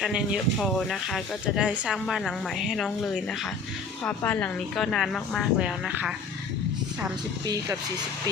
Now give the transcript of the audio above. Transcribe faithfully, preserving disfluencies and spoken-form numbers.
คะแนนเยอะพอนะคะ ก็จะได้สร้างบ้านหลังใหม่ให้น้องเลยนะคะเพราะบ้านหลังนี้ก็นานมากๆแล้วนะคะ สามสิบ ปีกับ สี่สิบ ปี